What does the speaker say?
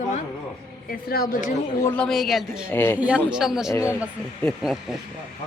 Esra ablacığımı uğurlamaya geldik. Evet. Yanlış anlaşılma olmasın.